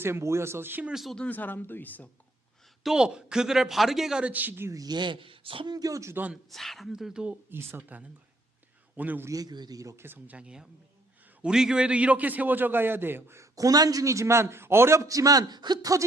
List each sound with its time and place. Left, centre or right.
0.0 s speech: right
1.3 s speech: left
2.8 s speech: centre
4.2 s a man's voice: right
5.7 s speech: right
6.5 s speech: centre
7.8 s a man's voice: right
9.3 s a man's voice: right
10.0 s speech: right
10.3 s a man's voice: centre; by 13.5 s right
13.6 s speech: right
15.0 s a man's voice: right